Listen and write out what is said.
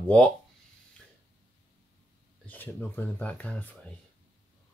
What? Is Chibnall bringing back Gallifrey?